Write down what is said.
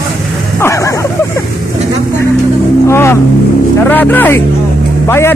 Oh, tara, try. Bayad.